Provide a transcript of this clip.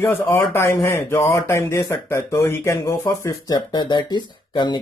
पास और टाइम है, जो और टाइम दे सकता है, तो he can go for fifth chapter, that is communication.